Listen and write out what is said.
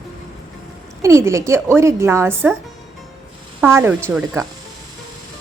ഇനി ഇതിലേക്ക് ഒരു ഗ്ലാസ് പാലൊഴിച്ചു കൊടുക്കുക.